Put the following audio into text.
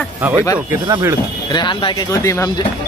हाँ वही तो, कितना भीड़ था। रेहान भाई के गोदी में हम।